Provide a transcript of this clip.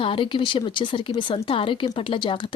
ఆరోగ్య విషయం వచ్చేసరికి మీ సొంత ఆరోగ్యం పట్ల జాగ్రత్త.